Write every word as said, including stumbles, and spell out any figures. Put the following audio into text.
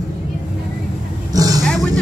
Guy with the